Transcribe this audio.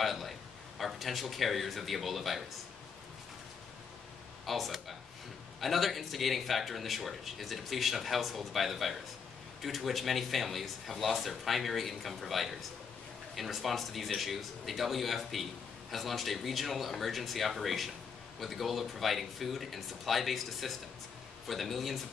Wildlife are potential carriers of the Ebola virus. Also, another instigating factor in the shortage is the depletion of households by the virus, due to which many families have lost their primary income providers. In response to these issues, the WFP has launched a regional emergency operation with the goal of providing food and supply-based assistance for the millions of